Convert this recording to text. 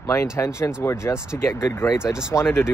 My intentions were just to get good grades. I just wanted to do